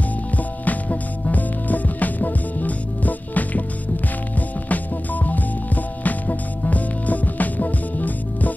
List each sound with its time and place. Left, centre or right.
0.7 s music: left